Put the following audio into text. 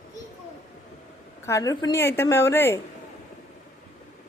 খাটের উপর নিয়ে আইতাম ওরে।